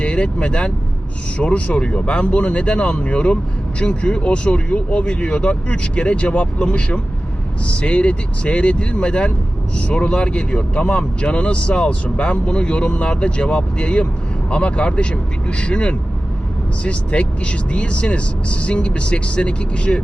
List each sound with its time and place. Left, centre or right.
0.0 s speech: left